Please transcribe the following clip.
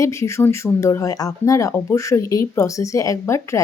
ভীষণ সুন্দর হয়। আপনারা অবশ্যই এই প্রসেসে একবার ট্রাই।